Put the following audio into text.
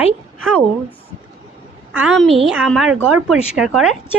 house. আমি আমার ঘর পরিষ্কার করার।